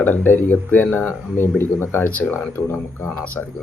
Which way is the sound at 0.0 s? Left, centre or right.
Left.